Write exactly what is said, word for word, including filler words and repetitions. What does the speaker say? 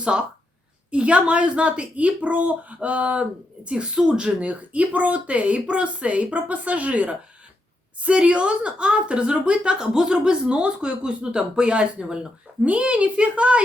І я маю знати і про е, цих суджених, і про те, і про се, і про пасажира. Серйозно, автор, зроби так, або зроби зноску якусь, ну там, пояснювальну. Ні, ніфіга.